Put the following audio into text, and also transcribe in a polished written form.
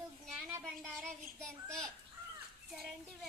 ಜ್ಞಾನ ಭಂಡಾರವಿದ್ದಂತೆ. ಚರಂಡಿ.